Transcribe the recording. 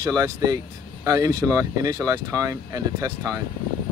Initialize state, initialize time, and the test time.